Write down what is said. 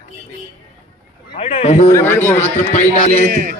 हो, आणि मात्र पहिला आले आहेत.